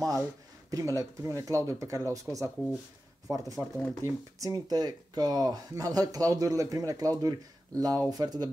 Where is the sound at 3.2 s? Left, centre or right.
Right.